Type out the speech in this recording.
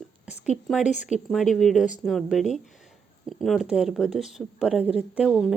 Skip ಮಾಡಿ skip ಮಾಡಿ videos ನೋಡಬೇಡಿ. ನೋಡ್ತಾ ಇರ್ಬೋದು, ಸೂಪರಾಗಿರುತ್ತೆ ಒಮ್ಮೆ.